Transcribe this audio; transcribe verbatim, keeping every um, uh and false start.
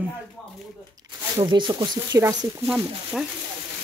Deixa eu ver se eu consigo tirar assim com a mão, tá?